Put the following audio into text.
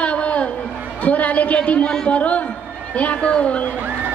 अब छोराले केटी मन पर्यो यहाँको।